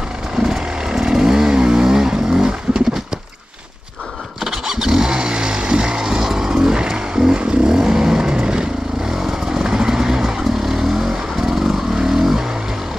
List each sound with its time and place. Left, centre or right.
0.4 s vehicle: centre
4.5 s vehicle: centre